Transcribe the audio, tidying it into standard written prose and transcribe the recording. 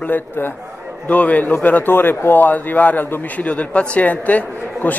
Tablet dove l'operatore può arrivare al domicilio del paziente, così.